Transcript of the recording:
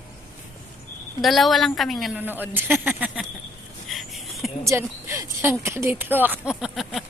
Dalawa lang kaming nanonood. Diyan ka dito ako.